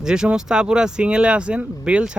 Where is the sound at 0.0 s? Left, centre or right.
Centre.